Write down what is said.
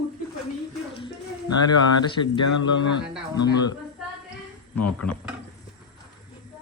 എന്നാലും ആരെ ഷെഡിയാന്നുള്ളതൊന്ന് നമ്മൾ നോക്കണം.